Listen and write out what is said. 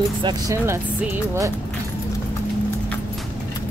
Section. Let's see what.